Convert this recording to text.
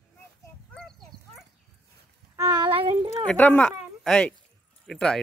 ఇట్రమ్మా, ఏయ్ ఇట్రా.